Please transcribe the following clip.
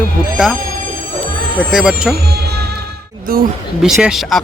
ভুট্টা দেখতেই পাচ্ছ। কিন্তু বিশেষ।